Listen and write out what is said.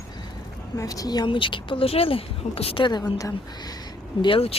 Ми в ті ямочки положили, опустили вон там білочки.